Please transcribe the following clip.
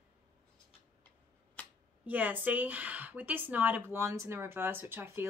Yeah, see, with this Knight of Wands in the reverse, which I feel